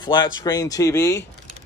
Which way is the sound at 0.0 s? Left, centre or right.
Centre.